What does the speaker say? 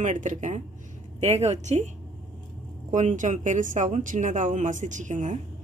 எடுத்திருக்கேன். வேக வச்சு கொஞ்சம் பெருசாகவும் சின்னதாகவும் மசிச்சுக்கோங்க.